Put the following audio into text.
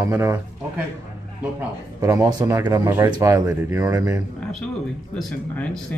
I'm gonna. Okay, no problem. But I'm also not gonna have my rights violated. You know what I mean? Absolutely. Listen, I understand.